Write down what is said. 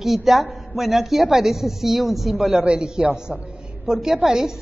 Quita. Bueno, aquí aparece sí un símbolo religioso. ¿Por qué aparece?